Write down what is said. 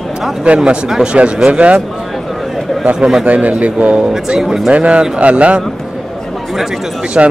Δεν μας εντυπωσιάζει βέβαια. Τα χρώματα είναι λίγο ξεπλημμένα, αλλά σαν